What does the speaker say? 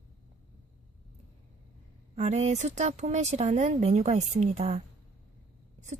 아래에 숫자 포맷이라는 메뉴가 있습니다.